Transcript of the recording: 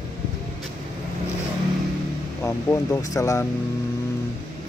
Lampu untuk setelan.